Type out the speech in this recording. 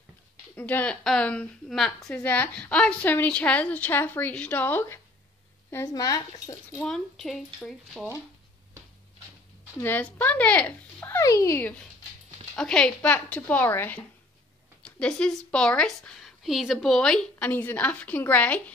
Max is there. I have so many chairs, a chair for each dog. There's Max, that's 1, 2, 3, 4. And there's Bandit, 5. Okay, back to Boris. This is Boris. He's a boy and he's an African grey.